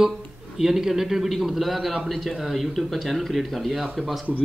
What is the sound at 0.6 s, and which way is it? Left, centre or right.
Speech, centre.